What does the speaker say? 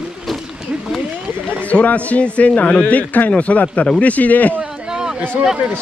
そら新鮮なでっかいの育ったら嬉しいで。育てて。